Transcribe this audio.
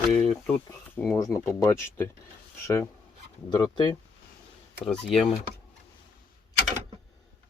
Тут можна побачити ще дроти, роз'єми.